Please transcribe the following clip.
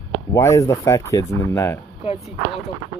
Why is the fat kids in the net? Because he got a.